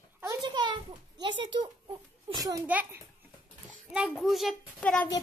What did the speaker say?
Ale czekaj, ja się tu usiądę. Na górze prawie.